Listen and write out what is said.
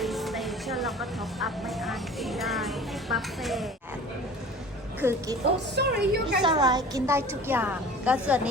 Station เราก็top up ไม่อั้นกินได้บัฟเฟ่ คือกิน Oh, sorry, you It's alright กินได้ทุกอย่าง ก็ส่วนนี้